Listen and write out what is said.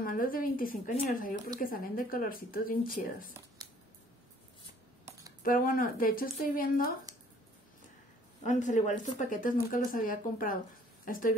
Los de 25 aniversario porque salen de colorcitos bien chidos. Pero bueno, de hecho estoy viendo... Bueno, pues al igual estos paquetes nunca los había comprado. Estoy